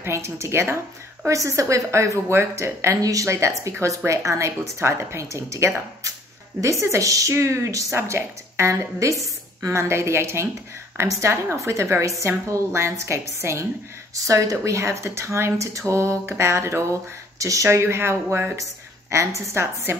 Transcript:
Painting together, or it's just that we've overworked it, and usually that's because we're unable to tie the painting together. This is a huge subject, and this Monday the 18th, I'm starting off with a very simple landscape scene so that we have the time to talk about it all, to show you how it works, and to start simple.